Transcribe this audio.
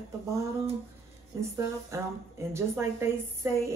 At the bottom and stuff. And just like they say